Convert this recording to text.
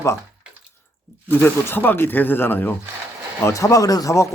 차박. 요새 또 차박이 대세잖아요. 차박을 해서 잡았고.